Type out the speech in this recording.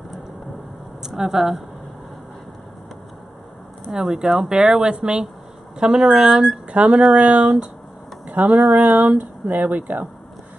There we go. Bear with me. Coming around, coming around, coming around. There we go.